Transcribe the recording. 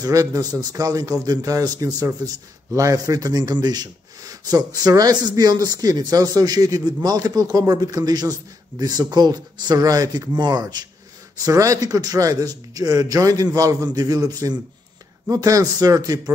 Redness and scaling of the entire skin surface, life-threatening condition. So, psoriasis beyond the skin, it's associated with multiple comorbid conditions, the so-called psoriatic march. Psoriatic arthritis, joint involvement develops in 10-30